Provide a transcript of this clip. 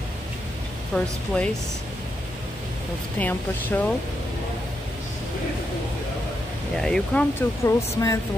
First place of Tampa show. Yeah, you come to Krull Smith